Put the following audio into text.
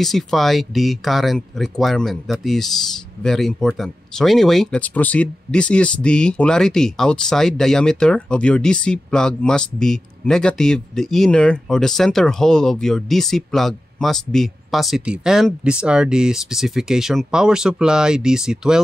Specify the current requirement. That is very important. So anyway, let's proceed. This is the polarity. Outside diameter of your DC plug must be negative. The inner or the center hole of your DC plug must be positive. And these are the specification. Power supply DC 12